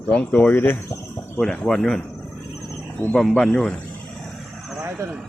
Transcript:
สองตัวอยู่ดิ พู้นน่ะ ว่อนอยู่หั่น ปูบั่มบั่นอยู่หั่น สบายตัวนั้น